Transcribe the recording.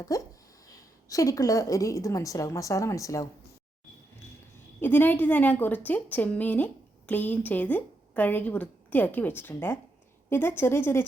ശരിക്കുള്ള ഒരു ഇത് മനസ്സിലാവും, മസാല മനസ്സിലാവും. ഇതിനായിട്ട് ഞാൻ കുറച്ച് ചെമ്മീൻ ക്ലീൻ ചെയ്ത് കഴുകി വൃത്തിയാക്കി വെച്ചിട്ടുണ്ട്. ഇത് ചെറിയ ചെറിയ.